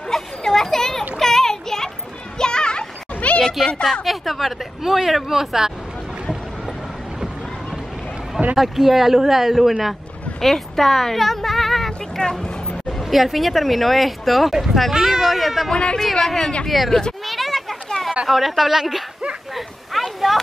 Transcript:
Te voy a hacer caer, Jack. Jack. Y aquí está esta parte, muy hermosa. Aquí a la luz de la luna. Es tan romántica. Y al fin ya terminó esto. Salimos y estamos vivas en tierra. Mira la cascada. Ahora está blanca. Ay, no.